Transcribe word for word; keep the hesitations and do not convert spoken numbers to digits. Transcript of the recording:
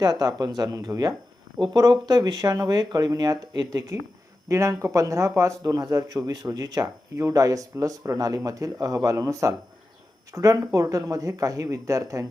ते आता आपण जाणून घेऊया. उपरोक्त विषयान्वये कळविण्यात येते की दिनांक पंधरा पाच दोन हजार चोवीस रोजीच्या you DISE plus प्रणालीमधील अहवालानुसार स्टुडंट पोर्टलमध्ये काही विद्यार्थ्यांच्या.